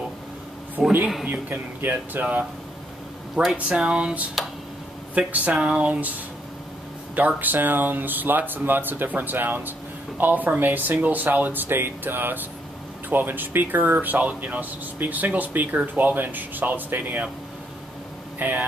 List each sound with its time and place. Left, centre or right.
0.8 s speech: centre
3.5 s speech: centre
7.2 s speech: right
18.4 s speech: right